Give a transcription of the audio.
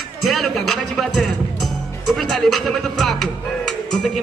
Quero que agora te batendo. O freestyle você é muito fraco. Você que